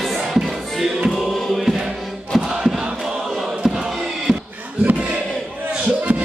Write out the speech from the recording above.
Три, чотири.